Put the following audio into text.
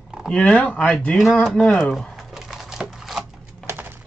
You know, I do not know.